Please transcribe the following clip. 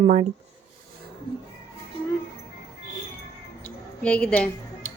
ಮಾಡಿ. ಹೇಗಿದೆ?